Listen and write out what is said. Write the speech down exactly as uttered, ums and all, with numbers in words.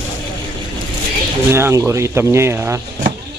Ini anggur hitamnya ya.